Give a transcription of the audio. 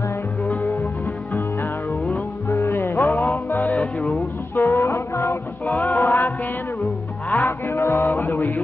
Go. Now roll on, birdie. Roll on, birdie. Don't you roll so slow. Don't you roll so slow. Oh, how can I roll? How can I roll? When the wheel